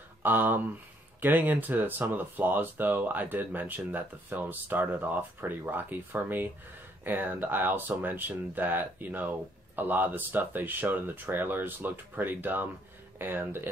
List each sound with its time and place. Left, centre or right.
0.2 s speech: right